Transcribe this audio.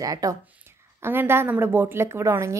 കേട്ടോ. അങ്ങനെ എന്താ നമ്മുടെ ബോട്ടിലൊക്കെ ഇവിടെ ഉണങ്ങി.